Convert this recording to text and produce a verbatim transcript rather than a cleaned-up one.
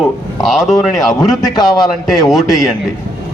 ఆదోనిని అభివృద్ధి కావాలంటే ఓటేయండి.